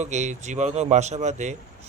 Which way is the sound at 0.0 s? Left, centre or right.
Right.